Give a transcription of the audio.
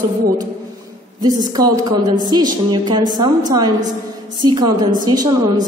Of water. This is called condensation. You can sometimes see condensation on.